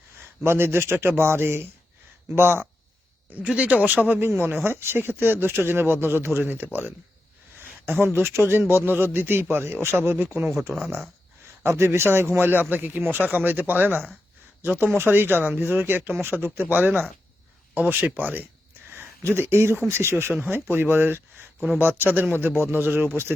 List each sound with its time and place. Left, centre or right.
0.2 s speech: right
3.4 s a man's voice: centre
7.9 s speech: right
11.6 s a man's voice: right
16.7 s a man's voice: centre
19.2 s a man's voice: right